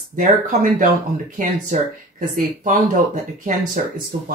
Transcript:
They're coming down on the Cancer because they found out that the Cancer is the one.